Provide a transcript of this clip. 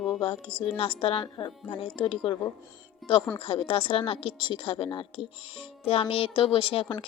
বা কিছু নাস্তা মানে তৈরি করব, তখন খাবে, তাছাড়া না কিচ্ছুই খাবে না আর কি। তো আমি তো বসে এখন।